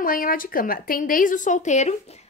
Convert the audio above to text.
Tamanho lá de cama. Tem desde o solteiro